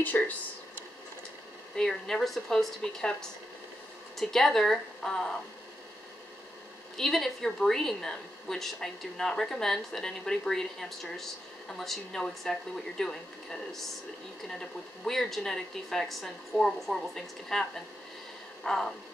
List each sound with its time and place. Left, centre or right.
0.0 s speech: left
1.8 s a woman's voice: centre
7.0 s a woman's voice: centre
18.6 s vehicle: centre